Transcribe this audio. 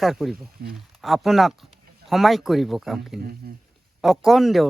কৰিব, আপোনাক সহায় কৰিব কামখিনি। অকণ দেও।